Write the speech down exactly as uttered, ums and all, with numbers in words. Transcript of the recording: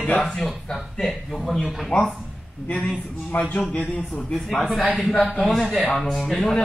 足を使って横に横に。 Once getting my jaw getting through this で、ここで相手フラットにして、あの、身の